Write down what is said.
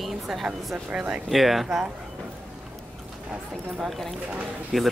Jeans that have a zipper like in the back. I was thinking about getting some. Be a little.